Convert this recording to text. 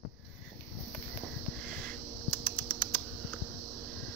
(no speech)